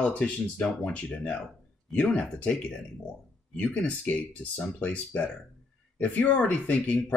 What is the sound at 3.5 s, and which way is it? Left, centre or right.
Speech, left.